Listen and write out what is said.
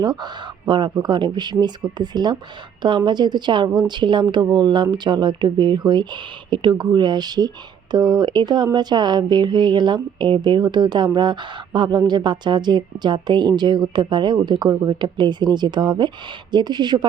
বড় আপুকে অনেক বেশি মিস করতেছিলাম। তো আমরা যেহেতু চার বোন ছিলাম, তো বললাম চলো একটু বের হই, একটু ঘুরে আসি। তো এই তো আমরা বের হয়ে গেলাম। বের হতে হতে আমরা ভাবলাম যে বাচ্চারা যাতে এনজয় করতে পারে ওদেরকে ওরকম একটা প্লেসে নিয়ে যেতে হবে, যেহেতু শিশু।